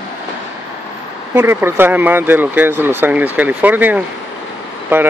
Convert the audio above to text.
Un reportaje más de lo que es Los Ángeles, California. Para